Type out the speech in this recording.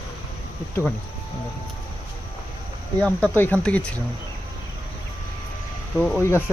একটুখানি। এই আমটা তো এখান থেকেই ছিল, তো ওই গাছে।